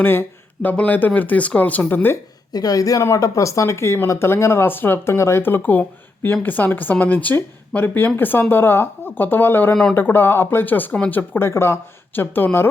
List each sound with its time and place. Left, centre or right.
0.0 s speech: left
2.5 s speech: left